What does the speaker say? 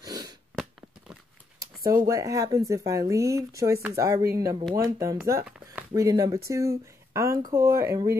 So what happens if I leave? Choices are reading number 1, thumbs up. Reading number 2, encore, and reading